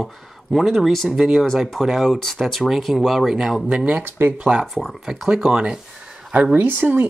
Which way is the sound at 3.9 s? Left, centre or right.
Right.